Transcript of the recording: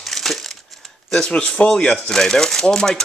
This was full yesterday. All my